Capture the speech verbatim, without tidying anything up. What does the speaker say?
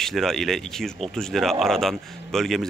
Lira ile iki yüz otuz lira aradan bölgemize.